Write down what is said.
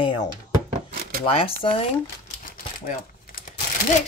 Now, the last thing, well, next.